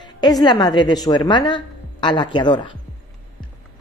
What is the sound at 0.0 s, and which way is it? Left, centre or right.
A woman's voice, centre.